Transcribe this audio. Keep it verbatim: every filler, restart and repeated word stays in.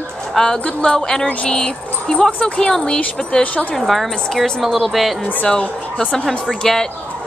Uh, good low energy. He walks okay on leash, but the shelter environment scares him a little bit, and so he'll sometimes forget.